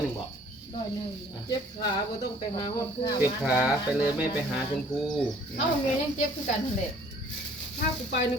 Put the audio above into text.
หนึ่งบอก 100 เจ็บขาบ่ต้องไปหาฮอดผู้ เจ็บขาไปเลยไม่ไปหาคุณครู เอ้าเมียยังเจ็บคือกันหั่นแหละ ถ้ากูไป